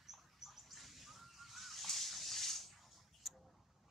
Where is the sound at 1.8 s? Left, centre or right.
Centre.